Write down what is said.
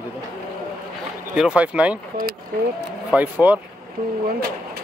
059 54 54 21.